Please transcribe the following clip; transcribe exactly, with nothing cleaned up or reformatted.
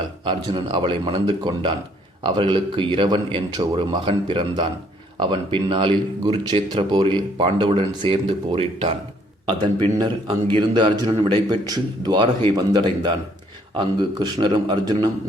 அர்ஜுனன் அவளை மணந்து கொண்டான். அவர்களுக்கு இரவன் என்ற ஒரு மகன் பிறந்தான். அவன் பின்னாளில் குருட்சேத்திர போரில் பாண்டவருடன் சேர்ந்து போரிட்டான். அதன் பின்னர் அங்கிருந்து அர்ஜுனன் விடைபெற்று துவாரகை வந்தடைந்தான். அங்கு கிருஷ்ணரும் அர்ஜுனனும்.